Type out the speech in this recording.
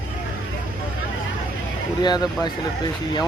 புரியாத பாஷையில் பேசி.